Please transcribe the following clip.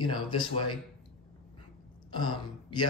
this way. Yeah.